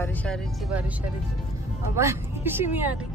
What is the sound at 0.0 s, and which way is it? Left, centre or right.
Speech, centre.